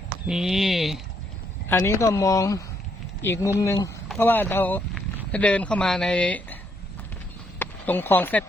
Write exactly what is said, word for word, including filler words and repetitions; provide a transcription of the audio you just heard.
นี่ อันนี้ก็มอง อีกมุมหนึ่งเพราะว่าเรา เดินเข้ามาใน ตรงคลองแซ